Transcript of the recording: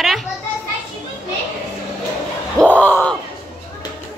Vou dançar aqui no meio. Oh!